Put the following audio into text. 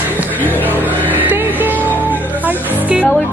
Bacon! Ice skate. That looks